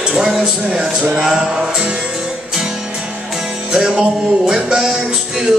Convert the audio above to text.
20 cents an hour. Them old wetbacks still.